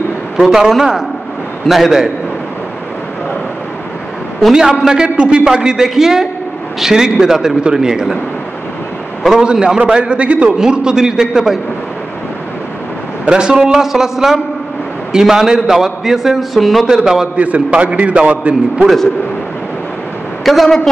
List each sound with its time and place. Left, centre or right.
0.4 s a man's voice: centre
4.6 s a man's voice: centre
9.2 s a man's voice: centre
9.5 s a man's voice: centre
10.6 s a man's voice: centre
13.3 s a man's voice: centre
16.8 s a man's voice: centre
17.4 s a man's voice: right
20.4 s a woman's voice: centre